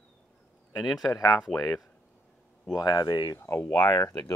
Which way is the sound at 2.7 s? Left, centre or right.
Left.